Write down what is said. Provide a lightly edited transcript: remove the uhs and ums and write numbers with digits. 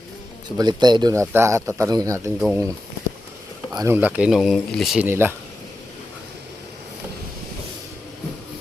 So balik tayo doon at tatanungin natin kung anong laki nung ilisin nila.